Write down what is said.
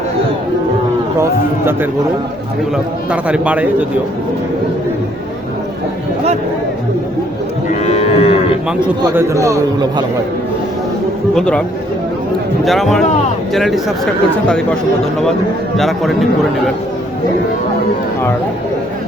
Cross জাতের গরু, এগুলো তাড়াতাড়ি বাড়ে, যদিও মাংস উৎপাদনের জন্য গরুগুলো ভালো হয়। বন্ধুরা, যারা আমার চ্যানেলটি সাবস্ক্রাইব করছেন তাদেরকে অসংখ্য ধন্যবাদ, যারা করেননি করে নেবেন। আর।